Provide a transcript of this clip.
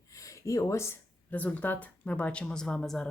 І ось результат ми бачимо з вами зараз.